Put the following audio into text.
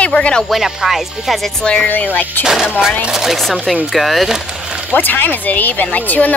We're gonna win a prize because it's literally like 2 in the morning. Like something good. What time is it even? Like 2 in the